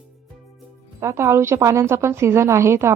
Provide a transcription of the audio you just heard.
तर आता आळूच्या पानांचा पण सीझन आहे, तर.